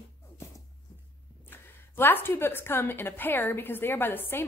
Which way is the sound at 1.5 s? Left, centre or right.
Left.